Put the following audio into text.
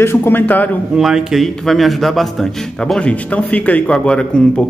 Deixa um comentário, um like aí que vai me ajudar bastante, tá bom, gente? Então fica aí agora com um pouquinho.